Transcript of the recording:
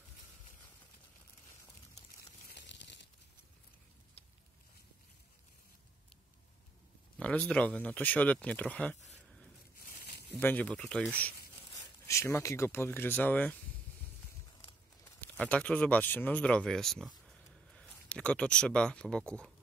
No ale zdrowy, no to się odetnie trochę. I będzie, bo tutaj już ślimaki go podgryzały. Ale tak to zobaczcie, no zdrowy jest, no. Tylko to trzeba po boku.